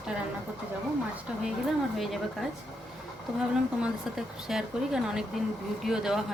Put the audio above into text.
রান্না করতে যাব, মাছটা হয়ে গেলে আমার হয়ে যাবে কাজ। তো ভাবলাম তোমাদের সাথে একটু শেয়ার করি, কারণ অনেকদিন ভিডিও দেওয়া হয়।